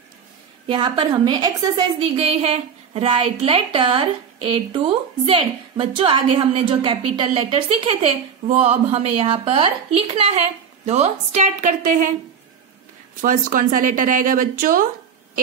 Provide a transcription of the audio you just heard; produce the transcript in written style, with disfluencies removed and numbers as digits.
यहाँ पर हमें एक्सरसाइज दी गई है, write letter A to Z। बच्चों आगे हमने जो कैपिटल लेटर सीखे थे वो अब हमें यहाँ पर लिखना है। तो स्टार्ट करते हैं। फर्स्ट कौन सा लेटर आएगा बच्चों?